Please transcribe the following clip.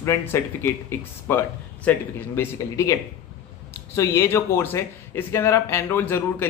Student certificate expert certification basically, ठीक है। सो ये जो कोर्स है इसके अंदर आप एनरोल जरूर कर।